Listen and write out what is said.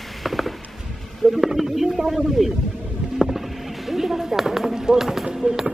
69 m 50。ウィンドバスターマイナス5.6。